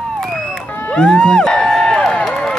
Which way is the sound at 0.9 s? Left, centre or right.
Centre.